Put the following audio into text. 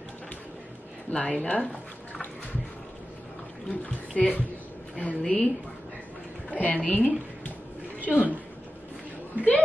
Lila. Sit. Ellie. Penny. June. Good.